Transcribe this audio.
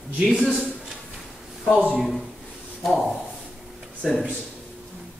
Jesus calls you all sinners.